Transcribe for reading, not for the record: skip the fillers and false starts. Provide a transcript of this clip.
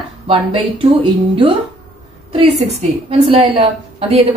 1/2 into 360. മനസ്സിലായല്ലോ? അത് ചെയ്തപ്പോൾ.